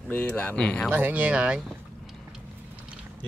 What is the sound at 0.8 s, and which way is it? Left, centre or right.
Speech, right.